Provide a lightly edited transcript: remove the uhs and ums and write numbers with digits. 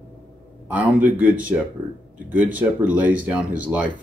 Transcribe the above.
I am the good shepherd. The good shepherd lays down his life.